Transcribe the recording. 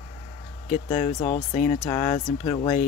Get those all sanitized and put away.